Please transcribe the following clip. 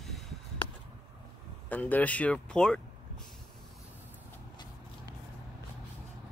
And there's your port.